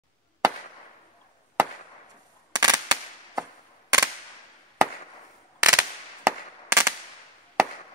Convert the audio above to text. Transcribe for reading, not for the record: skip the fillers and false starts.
(no speech)